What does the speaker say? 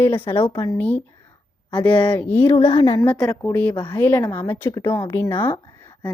செலவு பண்ணி அதை ஈருலக நன்மை தரக்கூடிய வகையில் நம்ம அமைச்சுக்கிட்டோம் அப்படின்னா.